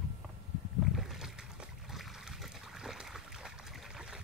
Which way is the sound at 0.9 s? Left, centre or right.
Centre.